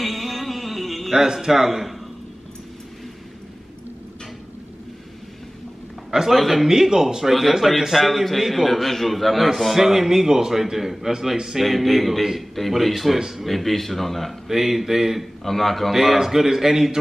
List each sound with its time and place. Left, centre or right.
0.0 s music: centre
1.1 s a man's voice: centre
6.3 s a man's voice: centre
6.7 s a man's voice: centre
7.8 s a man's voice: centre
9.8 s a man's voice: centre
11.6 s a man's voice: centre
14.5 s a man's voice: centre
15.4 s a man's voice: centre
15.9 s a man's voice: centre